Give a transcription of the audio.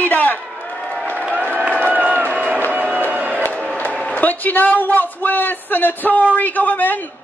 Leader. But you know what's worse than a Tory government?